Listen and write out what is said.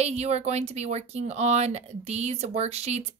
You are going to be working on these worksheets.